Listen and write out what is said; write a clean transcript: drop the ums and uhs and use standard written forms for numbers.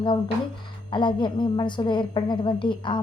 ఉంటుంది. అలాగే మీ మనసులో ఏర్పడినటువంటి ఆ